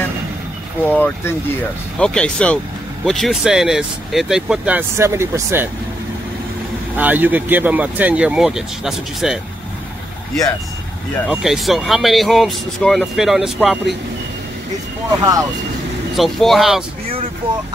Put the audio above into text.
For 10 years. Okay, so what you're saying is if they put down 70%, you could give them a 10-year mortgage. That's what you said? Yes, yes. Okay, so how many homes is going to fit on this property? It's 4 houses. So 4 houses. Beautiful.